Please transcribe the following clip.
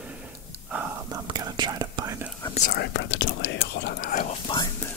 I'm gonna try to find it. I'm sorry for the delay. Hold on, I will find this.